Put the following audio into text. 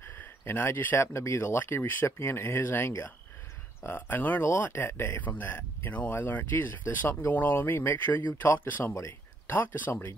And I just happened to be the lucky recipient of his anger. I learned a lot that day from that. You know, I learned, Jesus, if there's something going on with me, make sure you talk to somebody. Talk to somebody.